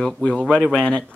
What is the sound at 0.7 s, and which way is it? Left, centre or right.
Speech, left.